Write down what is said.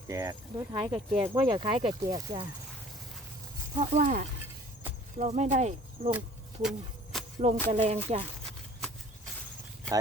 แจก รถขายก็แจกว่าอยากขายก็แจกจ้ะ เพราะว่าเราไม่ได้ลงทุนลงกระแรงจ้ะ